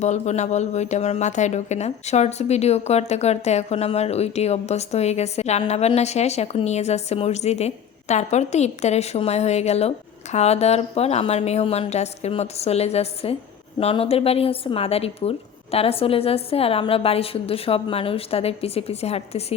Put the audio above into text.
বলবো না বলবো এটা আমার মাথায় ঢোকে না। শর্টস ভিডিও করতে করতে এখন আমার ওইটাই অভ্যস্ত হয়ে গেছে। রান্না বান্না শেষ, এখন নিয়ে যাচ্ছে মসজিদে। তারপর তো ইফতারের সময় হয়ে গেল। খাওয়া দাওয়ার পর আমার মেহমান আজকের মতো চলে যাচ্ছে। ননদের বাড়ি হচ্ছে মাদারীপুর, তারা চলে যাচ্ছে আর আমরা বাড়ি শুদ্ধ সব মানুষ তাদের পিছে পিছে হাঁটতেছি।